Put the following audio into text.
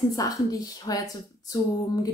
Sachen, die ich heuer zum